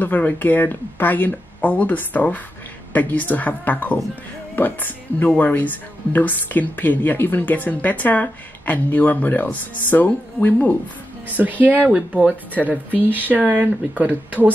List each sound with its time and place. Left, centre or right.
0.0 s speech: left
11.2 s speech: right